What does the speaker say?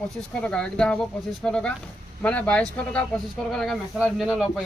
2500 টকা। এইকেইটা হ'ব 2500 টকা, মানে 2200 টকা, 2500 টকা এনেকৈ মেখেলা ধুনীয়া ধুনীয়া ল'ব পাৰিব।